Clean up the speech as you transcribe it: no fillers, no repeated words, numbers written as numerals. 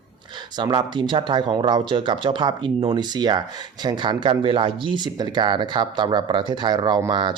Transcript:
สำหรับทีมชาติไทยของเราเจอกับเจ้าภาพอินโดนีเซีย แข่งขันกันเวลา 20 นาฬิกานะครับตามประเทศไทยเรามา